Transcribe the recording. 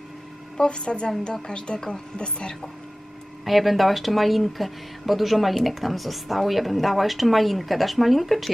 Powsadzam do każdego deserku. A ja bym dała jeszcze malinkę, bo dużo malinek nam zostało. Ja bym dała jeszcze malinkę. Dasz malinkę czy